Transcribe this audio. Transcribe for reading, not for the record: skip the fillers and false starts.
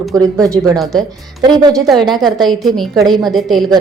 कुरकुरीत भजी बनवतोय. तर ही भजी तळण्याकरता इथे मी कढईमध्ये तेल गरम